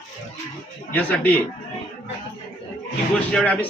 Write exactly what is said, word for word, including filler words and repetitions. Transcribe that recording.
यासाठी ही गोष्ट ज्यावेळी आम्ही.